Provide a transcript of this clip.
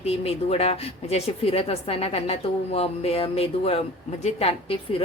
ती मेदूवडा म्हणजे असे फिरत असताना त्यांना तो मेदू म्हणजे ते फिरत.